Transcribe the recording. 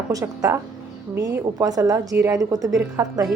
टाकू शकता. मी उपवासाला जिरे आणि कोथिंबीर खात नाही.